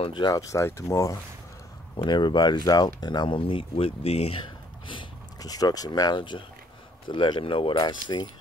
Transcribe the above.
On the job site tomorrow when everybody's out, and I'm gonna meet with the construction manager to let him know what I see.